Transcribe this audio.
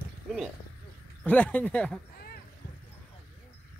នេះ លែង។